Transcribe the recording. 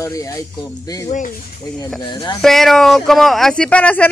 Ahí convive en el verano. Pero como así para hacer.